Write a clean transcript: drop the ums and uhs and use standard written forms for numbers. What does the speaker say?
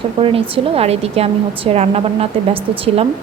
করে নিচ্ছিল। আর এদিকে আমি হচ্ছে রান্নাবান্নাতে ব্যস্ত ছিলাম।